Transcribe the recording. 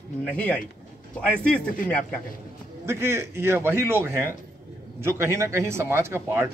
नहीं आई, तो ऐसी स्थिति में आप क्या कहेंगे? देखिए, ये वही लोग हैं जो कहीं ना कहीं समाज का पार्ट।